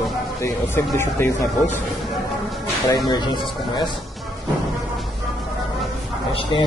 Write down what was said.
Eu sempre deixo o Tails na bolsa para emergências como essa. A gente tem